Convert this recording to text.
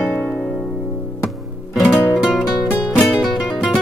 (no speech)